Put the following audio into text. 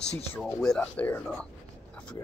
Seats are all wet out there, and I figured.